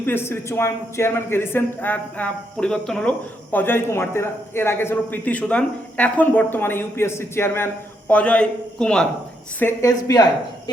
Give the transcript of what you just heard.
ইউপিএসসির চেয়ারম্যানকে রিসেন্ট পরিবর্তন হলো অজয় কুমার। এর আগে ছিল প্রীতি সুদান, এখন বর্তমানে UPSC chairman Ajay Kumar. SBI.